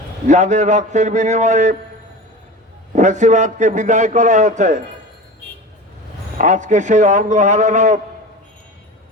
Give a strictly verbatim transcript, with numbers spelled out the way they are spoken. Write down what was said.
যাদের রক্তের বিনিময়ে ফ্যাসিবাদকে বিদায় করা হয়েছে, আজকে সেই অঙ্গ হারানো।